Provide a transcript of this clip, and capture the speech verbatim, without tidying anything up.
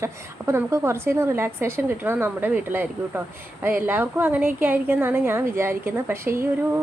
അപ്പോൾ നമുക്ക് കുറച്ച് നേരം റിലാക്സേഷൻ കിട്ടണം നമ്മുടെ വീട്ടിലായിരിക്കും കേട്ടോ. എല്ലാവർക്കും അങ്ങനെയൊക്കെ ആയിരിക്കും എന്നാണ് ഞാൻ വിചാരിക്കുന്നത്. പക്ഷേ ഈ ഒരു